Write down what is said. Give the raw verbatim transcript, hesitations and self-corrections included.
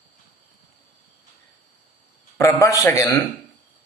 പ്രഭാഷകൻ.